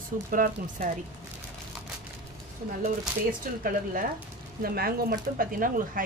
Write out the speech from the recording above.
சூப்பராக இருக்கும் சாரீ. நல்ல ஒரு பேஸ்டல் கலரில் இந்த மேங்கோ மட்டும் பார்த்தீங்கன்னா உங்களுக்கு.